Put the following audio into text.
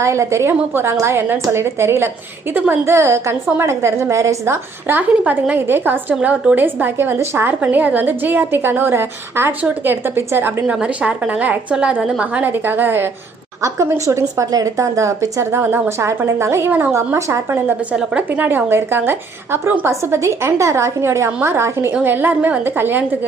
இல்லை தெரியாமல் போகிறாங்களா என்னன்னு சொல்லிட்டு தெரியல. இது வந்து கன்ஃபார்மாக எனக்கு தெரிஞ்ச மேரேஜ் தான். ராகினி பார்த்தீங்கன்னா இதே காஸ்டியூமில் ஒரு 2 டேஸ் பேக்கே வந்து ஷேர் பண்ணி அது வந்து ஜிஆர்டிக்கான ஒரு ஆட் ஷூட்டுக்கு எடுத்த பிக்சர் அப்படின்ற மாதிரி ஷேர் பண்ணாங்க. ஆக்சுவலாக அது வந்து மகாநதிக்காக அப்கமிங் ஷூட்டிங் ஸ்பாட்டில் எடுத்த அந்த பிக்சர் தான் வந்து அவங்க ஷேர் பண்ணியிருந்தாங்க. ஈவன் அவங்க அம்மா ஷேர் பண்ணியிருந்த பிக்சரில் கூட பின்னாடி அவங்க இருக்காங்க. அப்புறம் பசுபதி அண்ட் ராகினியோடைய அம்மா ராகினி இவங்க எல்லாருமே வந்து கல்யாணத்துக்கு.